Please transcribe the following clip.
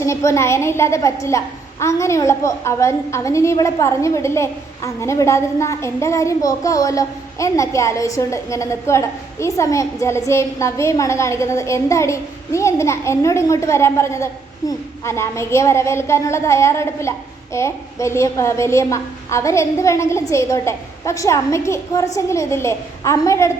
ഇപ്പോൾ നയനയില്ലാതെ പറ്റില്ല. അങ്ങനെയുള്ളപ്പോൾ അവനിനി ഇവളെ പറഞ്ഞു വിടില്ലേ? അങ്ങനെ വിടാതിരുന്നാൽ എന്റെ കാര്യം പോക്കാവുമല്ലോ എന്നൊക്കെ ആലോചിച്ചുകൊണ്ട് ഇങ്ങനെ നിൽക്കുകയാണ്. ഈ സമയം ജലജയും നവ്യയുമാണ് കാണിക്കുന്നത്. എന്താടി നീ എന്തിനാ എന്നോട് ഇങ്ങോട്ട് വരാൻ പറഞ്ഞത്? അനാമികയെ വരവേൽക്കാനുള്ള തയ്യാറെടുപ്പില്ല. വലിയമ്മ അവരെന്ത് വേണമെങ്കിലും ചെയ്തോട്ടെ, പക്ഷെ അമ്മയ്ക്ക് കുറച്ചെങ്കിലും ഇതില്ലേ? അമ്മയുടെ അടുത്ത്.